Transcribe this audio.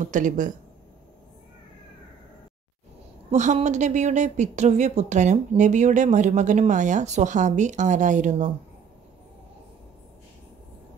മുത്തലിബ്. മുഹമ്മദ് നബിയുടെ പിതൃവ്യപുത്രനും നബിയുടെ മരുമകനുമായ സ്വഹാബി ആരായിരുന്നു?